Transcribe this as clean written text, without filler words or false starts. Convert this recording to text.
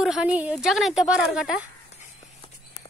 हनी जगना ते बार घटा।